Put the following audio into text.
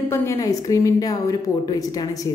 ഇപ്പം ഞാൻ ഐസ്ക്രീമിന്റെ ആ ഒരു പോട്ട് വെച്ചിട്ടാണ് ചെയ്തത്.